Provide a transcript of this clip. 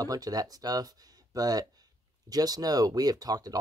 A bunch of that stuff. But just know we have talked it